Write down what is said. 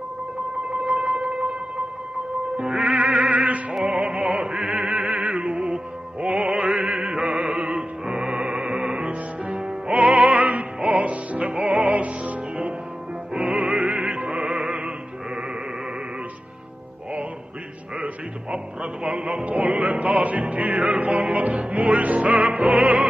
Isamaa ilu hoieldes, vaenlaste vastu võideldes, varisesid vaprad vallad, kolletasid kihelkonnad muiste.